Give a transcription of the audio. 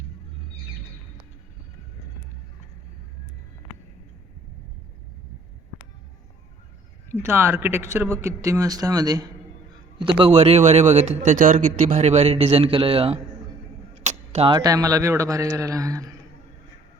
इथं आर्किटेक्चर बघ किती मस्त आहे मध्ये. इथं बघ वरे वरे बघ, त्याच्यावर किती भारी भारी डिझाईन केलं या. त्या टायमाला बी एवढं भारी करायला.